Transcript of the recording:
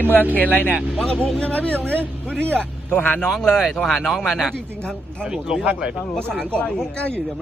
เมืองเขตอะไรเนี่ย บางกะพุงใช่ไหมพี่ตรงนี้พื้นที่อ่ะ โทรหาน้องเลย โทรหาน้องมันอ่ะ จริงๆทางหลวง โรงพักไหน ประสานก่อนเขาใกล้อยู่เดี๋ยว.